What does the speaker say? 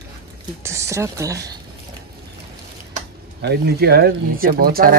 दूसरा कलर। है नीचे, है नीचे बहुत सारा।